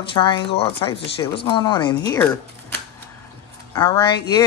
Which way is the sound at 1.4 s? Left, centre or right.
Centre.